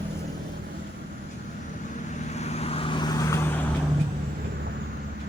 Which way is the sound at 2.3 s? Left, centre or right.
Left.